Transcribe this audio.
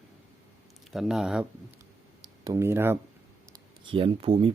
ด้านหน้าครับ ตรงนี้นะครับ เขียนภูมิ